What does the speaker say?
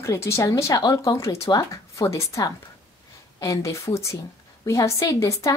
We shall measure all concrete work for the stump and the footing. We have said the stump.